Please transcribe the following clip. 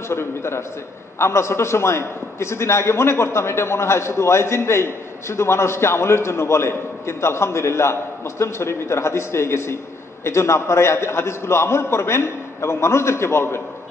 শরীফের ভিতরে আসছে। আমরা ছোট সময় কিছুদিন আগে মনে করতাম এটা মনে হয় শুধু ওয়াইজিনরাই শুধু মানুষকে আমলের জন্য বলে, কিন্তু আলহামদুলিল্লাহ মুসলিম শরীফের ভিতরে হাদিস পেয়ে গেছি। এই জন্য আপনারা এই হাদিসগুলো আমল করবেন এবং মানুষদেরকে বলবেন।